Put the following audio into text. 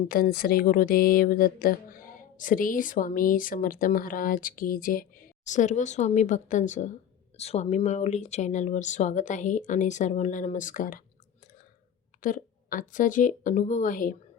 चिंतन श्री गुरुदेव दत्त, श्री स्वामी समर्थ महाराज की जय. सर्व स्वामी भक्तांचं स्वामी माऊली चॅनलवर स्वागत आहे आणि सर्वांना नमस्कार. तर आजचा जे अनुभव आहे.